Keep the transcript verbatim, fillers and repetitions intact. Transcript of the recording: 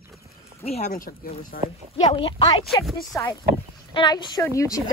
We haven't checked the other side. Yeah, we. I checked this side, and I showed YouTube.